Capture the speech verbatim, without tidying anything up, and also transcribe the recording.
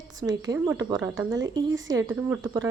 Let's make A മുട്ട പൊറോട്ട. നല്ല easy ആയിട്ടൊരു മുട്ട പൊറോട്ട.